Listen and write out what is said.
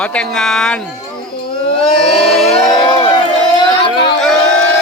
แต่งงาน